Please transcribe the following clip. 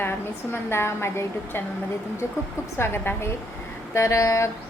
मी सुनंदा, माझ्या यूट्यूब चॅनलमध्ये तुमचे खूप खूप स्वागत आहे. तर.